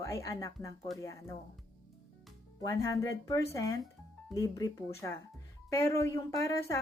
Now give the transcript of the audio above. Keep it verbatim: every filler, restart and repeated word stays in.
Ay anak ng Koreano. one hundred percent libre po siya. Pero yung para sa